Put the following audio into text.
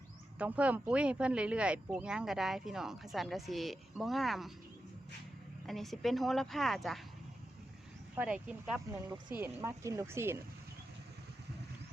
ต้องเพิ่มปุ๋ยให้เพิ่นเรื่อยๆ ปลูกหยังก็ได้พี่น้อง คันซั้นก็สิบ่งาม อันนี้สิเป็นโหระพาจ้ะ พอได้กินกับนึ่งลูกชิ้น มักกินลูกชิ้น